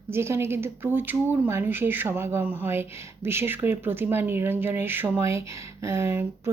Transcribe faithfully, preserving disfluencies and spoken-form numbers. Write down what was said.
যেখানে কিন্তু প্রচুর মানুষের সমাগম হয়, বিশেষ করে প্রতিমা নিরঞ্জনের সময়।